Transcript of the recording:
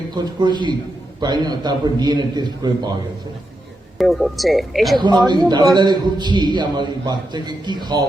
খোঁজ করেছি, পাই না, তারপর ডিএনএ টেস্ট করে পাওয়া গেছে। করছে। এইসব এখন আমি অনিয়ম দাঁড়িয়ে দাঁড়িয়ে ঘুরছি, আমার এই বাচ্চাকে কি খাওয়া।